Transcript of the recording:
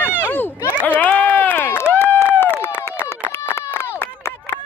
All right!